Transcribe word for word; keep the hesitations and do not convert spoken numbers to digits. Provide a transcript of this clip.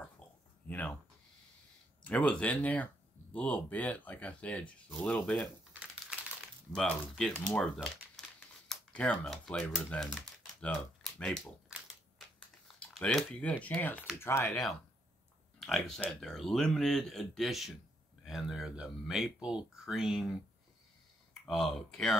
You know, it was in there a little bit, like I said, just a little bit. But I was getting more of the caramel flavor than the maple. But if you get a chance to try it out, like I said, they're limited edition, and they're the maple cream uh, caramel.